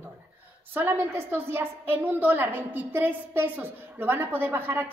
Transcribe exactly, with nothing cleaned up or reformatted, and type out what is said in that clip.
Dólar. Solamente estos días en un dólar, veintitrés pesos, lo van a poder bajar aquí.